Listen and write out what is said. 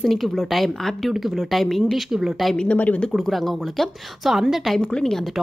ரீசனிங்க்கு இவ்வளோ டைம், ஆப்டிடியூடுக்கு இவ்வளோ டைம், இங்கிலீஷ்க்கு இவ்வளோ டைம், இந்த மாதிரி வந்து கொடுக்குறாங்க உங்களுக்கு. ஸோ அந்த டைமுக்குள்ளே நீங்கள் அந்த